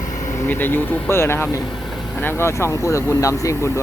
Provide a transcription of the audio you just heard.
มีแต่ยูทูบเบอร์นะครับนี่ อันนั้นก็ช่องคู่ตระกูลดำซิ่งคุณ